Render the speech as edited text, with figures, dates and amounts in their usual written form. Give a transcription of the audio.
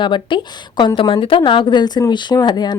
కాబట్టి కొంతమందితో నాకు తెలిసిన విషయం అదే.